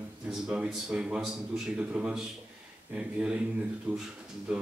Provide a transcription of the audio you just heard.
zbawić swoje własne dusze i doprowadzić wiele innych dusz do